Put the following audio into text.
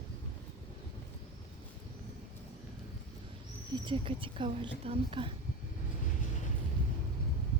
Дивіться, яка цікава альтанка.